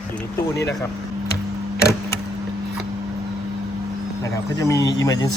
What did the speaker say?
อยู่ในตู้นี้นะครับ ก็จะมี emergency.